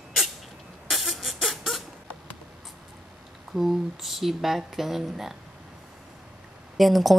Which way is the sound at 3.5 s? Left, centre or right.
Centre.